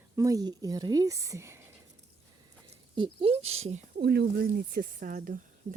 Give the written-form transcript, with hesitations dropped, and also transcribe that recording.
Мої іриси і інші улюблениці саду.